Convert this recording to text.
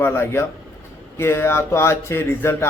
લાગ્યા કે આ તો આ જ છે, રિઝલ્ટ.